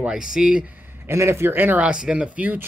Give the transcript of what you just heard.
And then if you're interested in the future,